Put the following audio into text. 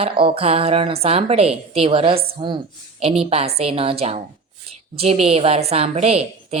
ઓખાહરણ સાંભળે તે વરસ હું એની પાસે ન જાઉં. જે બે વાર સાંભળે.